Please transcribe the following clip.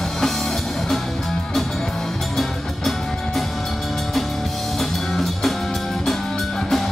(no speech)